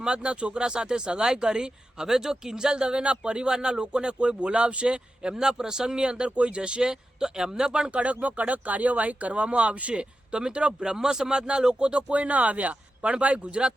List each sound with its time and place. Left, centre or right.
0.0 s speech: right
2.0 s speech: centre
4.2 s speech: right
5.2 s speech: right
6.0 s speech: right
7.2 s speech: right
7.9 s speech: right
10.8 s speech: centre
12.1 s speech: right
13.1 s speech: right